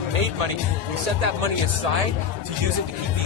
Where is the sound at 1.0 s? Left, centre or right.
Right.